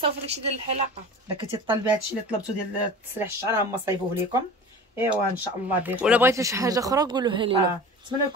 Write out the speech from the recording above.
صافي داكشي ديال الحلاقة. الا كنتي طالبه هادشي اللي طلبتو ديال تسريح الشعر هما صايبوه لكم. ايوا ان شاء الله بخير. ولا بغيتو شي حاجة أخرى قولوها لينا. نتمنى.